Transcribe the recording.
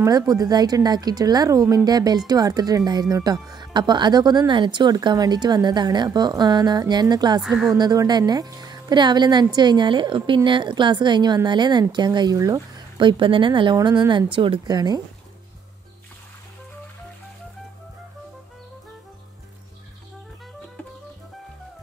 നമ്മൾ പുതുതായിട്ടുണ്ടാക്കിയിട്ടുള്ള റൂമിന്റെ ബെൽറ്റ് വാർത്തിട്ടുണ്ടായിരുന്നു കേട്ടോ. അപ്പോൾ അതൊക്കെ ഒന്ന് നനച്ചു കൊടുക്കാൻ വേണ്ടിയിട്ട് വന്നതാണ്. അപ്പോൾ ഞാൻ ഇന്ന് ക്ലാസ്സിന് പോകുന്നത് കൊണ്ട് തന്നെ ഇപ്പോൾ രാവിലെ നനച്ചു കഴിഞ്ഞാൽ പിന്നെ ക്ലാസ് കഴിഞ്ഞ് വന്നാലേ നനയ്ക്കാൻ കഴിയുള്ളൂ. അപ്പോൾ ഇപ്പം തന്നെ നല്ലോണം ഒന്ന് നനച്ചു കൊടുക്കുകയാണ്.